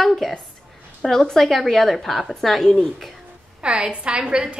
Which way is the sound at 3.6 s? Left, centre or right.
Centre.